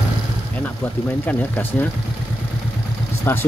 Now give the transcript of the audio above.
Enak buat dimainkan ya gasnya. Stasiun.